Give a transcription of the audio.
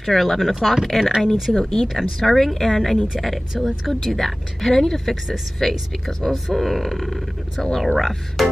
After 11 o'clock and I need to go eat. I'm starving and I need to edit, so let's go do that. And I need to fix this face because it's a little rough.